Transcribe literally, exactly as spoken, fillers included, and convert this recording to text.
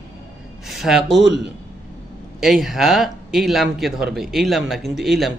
ফাকুল, এই হা এই লামকে ধরবে, এই লাম না কিন্তু এই লাম।